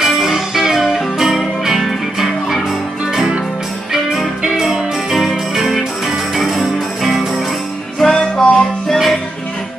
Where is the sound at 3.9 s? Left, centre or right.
Centre.